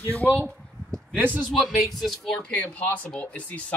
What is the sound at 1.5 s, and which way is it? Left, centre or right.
Speech, centre.